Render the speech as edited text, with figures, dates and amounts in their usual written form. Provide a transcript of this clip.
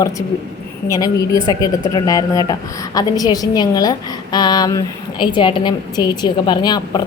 കുറച്ച് ഇങ്ങനെ വീഡിയോസൊക്കെ എടുത്തിട്ടുണ്ടായിരുന്നു കേട്ടോ. അതിന് ശേഷം ഞങ്ങൾ ഈ ചേട്ടനും ചേച്ചിയൊക്കെ പറഞ്ഞ്.